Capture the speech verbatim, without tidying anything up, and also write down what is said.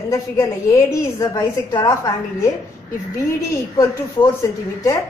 இந்த ஃபிகர்ல A D is the bisector of angle A. If B D equal to four centimeter.